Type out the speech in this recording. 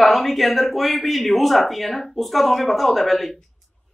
Economy के अंदर कोई भी न्यूज आती है ना, उसका तो हमें पता होता है पहले ही।